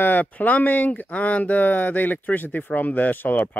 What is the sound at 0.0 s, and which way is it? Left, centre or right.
Speech, left.